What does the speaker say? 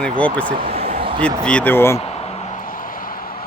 В описі під відео.